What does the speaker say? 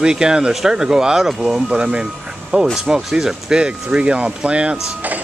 Weekend. They're starting to go out of bloom, but I mean, holy smokes, these are big 3-gallon plants.